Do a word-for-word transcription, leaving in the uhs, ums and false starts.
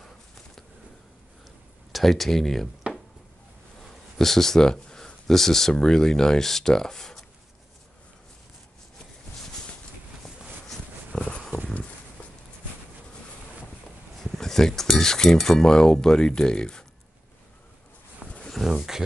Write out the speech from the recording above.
Titanium. This is the, this is some really nice stuff. Um, I think this came from my old buddy Dave. Okay.